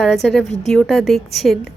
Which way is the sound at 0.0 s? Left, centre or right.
Centre.